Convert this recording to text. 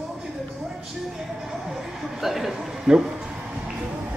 Nope.